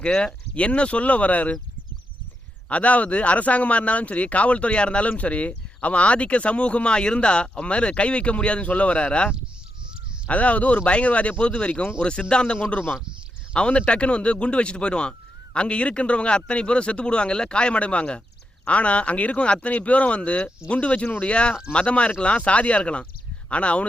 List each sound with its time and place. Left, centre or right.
0.1 s speech: centre
0.5 s speech: left
2.6 s speech: left